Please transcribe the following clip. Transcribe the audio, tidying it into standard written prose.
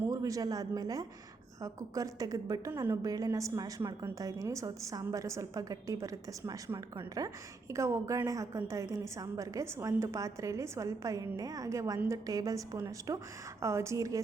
3 whistle ಆದಮೇಲೆ cooker ತೆಗೆದುಬಿಟ್ಟು ನಾನು ಬೇಳೆನ ಸ್ಮ್ಯಾಶ್ ಮಾಡ್ಕೊತಾ ಇದ್ದೀನಿ. ಸೊ ಸಾಂಬಾರು ಸ್ವಲ್ಪ ಗಟ್ಟಿ ಬರುತ್ತೆ ಸ್ಮ್ಯಾಶ್ ಮಾಡಿಕೊಂಡ್ರೆ. ಈಗ ಒಗ್ಗರಣೆ ಹಾಕ್ಕೊತಾ ಇದ್ದೀನಿ ಸಾಂಬಾರಿಗೆ. ಒಂದು ಪಾತ್ರೆಯಲ್ಲಿ ಸ್ವಲ್ಪ ಎಣ್ಣೆ, ಹಾಗೆ 1 ಟೇಬಲ್ ಸ್ಪೂನಷ್ಟು ಜೀರಿಗೆ.